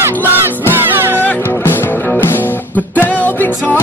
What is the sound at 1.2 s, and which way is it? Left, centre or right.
Music, left.